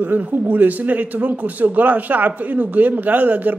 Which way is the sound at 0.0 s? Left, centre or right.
Right.